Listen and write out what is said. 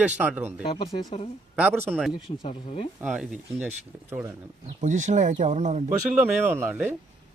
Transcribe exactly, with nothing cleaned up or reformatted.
Injection order ఉంది. Papers వేసారు? Papers ఉన్నాయి. ఇంజక్షన్ ఆర్డర్స్ అవి. ఆ, ఇది ఇంజక్షన్ చూడండి. పొజిషన్లో అయితే ఎవరున్నారండి? క్వశ్చన్లో మేమే ఉన్నామండి.